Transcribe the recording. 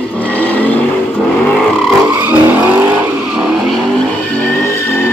(no speech)